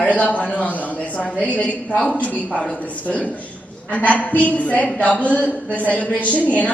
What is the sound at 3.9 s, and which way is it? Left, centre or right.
A woman's voice, left.